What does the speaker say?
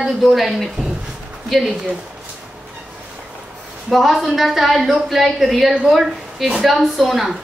दो लाइन में थी। ये लीजिए, बहुत सुंदर सा है, look like real gold, एकदम सोना।